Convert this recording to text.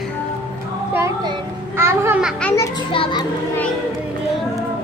Your turn. I'm not 12. I'm 9.